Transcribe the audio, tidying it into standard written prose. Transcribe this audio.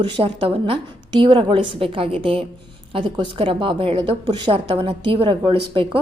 ಪುರುಷಾರ್ಥವನ್ನು ತೀವ್ರಗೊಳಿಸಬೇಕಾಗಿದೆ. ಅದಕ್ಕೋಸ್ಕರ ಬಾಬಾ ಹೇಳೋದು, ಪುರುಷಾರ್ಥವನ್ನು ತೀವ್ರಗೊಳಿಸಬೇಕು.